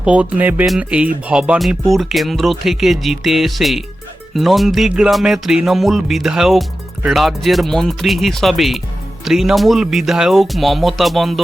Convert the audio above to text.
শপথ নেবেন এই ভবানীপুর কেন্দ্র থেকে জিতে এসে। নন্দীগ্রামে তৃণমূল বিধায়ক, রাজ্যের মন্ত্রী হিসাবে তৃণমূল বিধায়ক মমতা।